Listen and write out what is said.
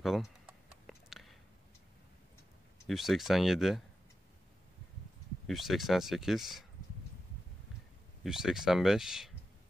Bakalım. 187, 188, 185.